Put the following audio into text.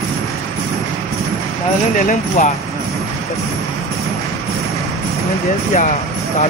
那能点冷补啊？能点是啊，打。